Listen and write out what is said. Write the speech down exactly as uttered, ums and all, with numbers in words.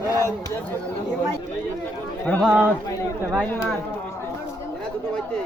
আরাফাত। ভাই।